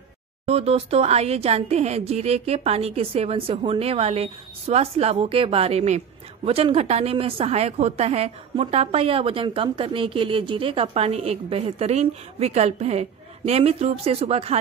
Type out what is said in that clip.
तो दोस्तों, आइए जानते हैं जीरे के पानी के सेवन से होने वाले स्वास्थ्य लाभों के बारे में। वजन घटाने में सहायक होता है। मोटापा या वजन कम करने के लिए जीरे का पानी एक बेहतरीन विकल्प है। नियमित रूप से सुबह खाली।